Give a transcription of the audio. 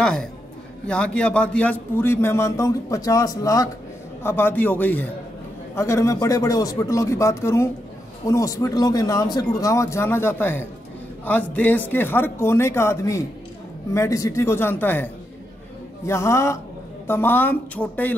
है। यहाँ की आबादी आज पूरी मैं मानता हूँ कि 50 लाख आबादी हो गई है। अगर मैं बड़े बड़े हॉस्पिटलों की बात करूँ, उन हॉस्पिटलों के नाम से गुड़गांव जाना जाता है। आज देश के हर कोने का आदमी मेडिसिटी को जानता है। यहाँ तमाम छोटे।